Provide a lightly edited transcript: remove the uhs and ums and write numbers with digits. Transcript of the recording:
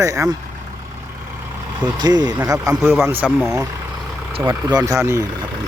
ได้อำเภอที่นะครับอำเภอวังสามหมอ จังหวัดอุดรธานีนะครับผม